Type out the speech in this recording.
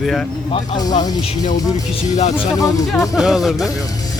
Ya. Bak Allah'ın işine o bir ikisiyle atsa ne olurdu? Ne olurdu?